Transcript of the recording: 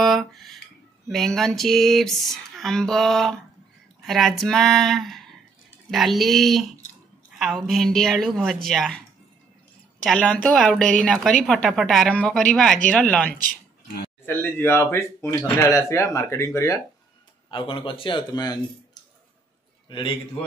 ବେଙ୍ଗନ chips, ଆମ୍ବ, ରାଜମା, ଡାଲି ଆଉ ଭେଣ୍ଡି ଆଳୁ ଭଜା। ଚାଲନ୍ତୁ, ଆଉ ଡେରି ନକରି ଫଟାଫଟ ଆରମ୍ଭ କରିବା ଆଜିର ଲଞ୍ଚ। ସାରିଲେ ଯିବା ଅଫିସ୍, ପୁଣି ସନ୍ଧ୍ୟାବେଳେ ଆସିବା, ମାର୍କେଟିଂ କରିବା। ଆଉ କ'ଣ ଅଛି? ଆଉ ତୁମେ ରେଡ଼ି ହେଇକି ଥିବ।